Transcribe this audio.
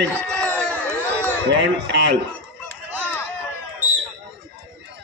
1 all.